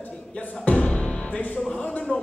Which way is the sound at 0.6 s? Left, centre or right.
Left.